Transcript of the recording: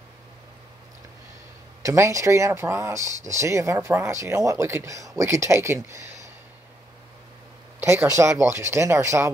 To Main Street Enterprise, the City of Enterprise, you know what? We could take our sidewalks, extend our sidewalks.